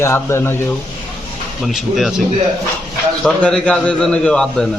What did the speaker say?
হাত দেয় না কেউ। মানে শুনতে আছে কি? সরকারি কাজের জন্য কেউ হাত দেয় না।